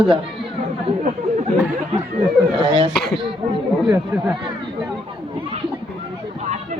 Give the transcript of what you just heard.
যা।